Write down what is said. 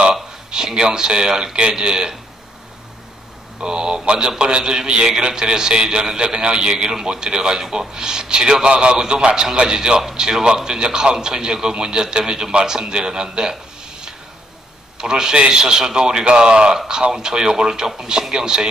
신경 써야 할 게 이제 먼저 번에도 좀 얘기를 드렸어야 되는데 그냥 얘기를 못 드려가지고 지뢰박하고도 마찬가지죠. 지뢰박도 이제 카운터 이제 그 문제 때문에 좀 말씀드렸는데 브루스에 있어서도 우리가 카운터 요거를 조금 신경 써야.